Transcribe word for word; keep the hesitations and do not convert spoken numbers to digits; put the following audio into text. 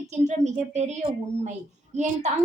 இருக்கின்ற மிகப்பெரிய உண்மை. என் தங்க.